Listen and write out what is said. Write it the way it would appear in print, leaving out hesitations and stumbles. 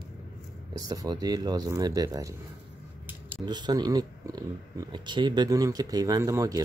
استفاده لازمه ببریم. دوستان، اینه کی بدونیم که پیوند ما.